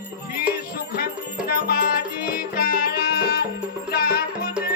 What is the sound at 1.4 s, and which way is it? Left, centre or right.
Music, left.